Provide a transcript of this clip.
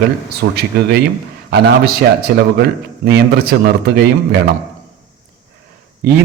സൂക്ഷിക്കുകയും അനാവശ്യ ചിലവുകൾ നിയന്ത്രിച്ച് നിർത്തുകയും വേണം. ഈ